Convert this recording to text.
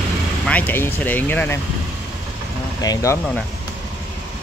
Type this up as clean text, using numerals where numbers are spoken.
Máy chạy như xe điện vậy đó anh em. Đèn đốm đâu nè.